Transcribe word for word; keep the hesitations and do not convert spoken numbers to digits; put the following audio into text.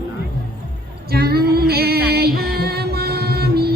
Chang e.